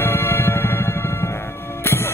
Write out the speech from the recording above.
(no speech)